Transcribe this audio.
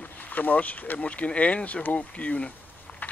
Som også er måske en anelse håbgivende.